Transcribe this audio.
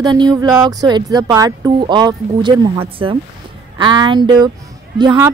The new vlog. So it's the part 2 of Gujar Mahotsav and यहाँ।